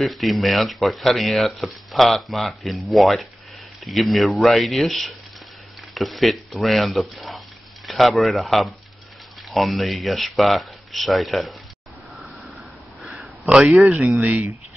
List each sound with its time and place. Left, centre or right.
0.0 s speech: centre
13.0 s a sound: centre
14.2 s speech: centre